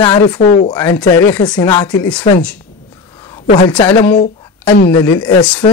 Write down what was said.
نعرف عن تاريخ صناعة الإسفنج؟ وهل تعلم أن للإسفنج